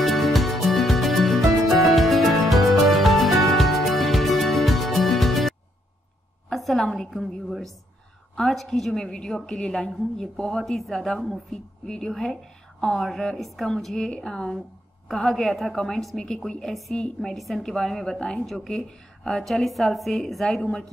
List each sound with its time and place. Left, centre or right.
0.0 s music: centre
6.5 s a sound: centre
7.2 s a woman's voice: centre
11.1 s a woman's voice: centre
11.8 s a woman's voice: centre